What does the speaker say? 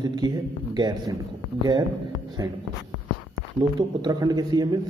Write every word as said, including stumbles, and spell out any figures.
की है? गैरसैंण को, गैरसैंण को। दोस्तों उत्तराखंड के सीएम है।